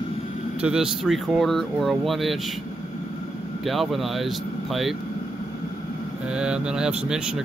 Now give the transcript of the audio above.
To this 3/4 or a 1 inch galvanized pipe. And then I have some 1.25 inch.